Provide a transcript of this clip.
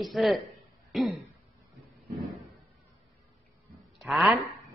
四，禅。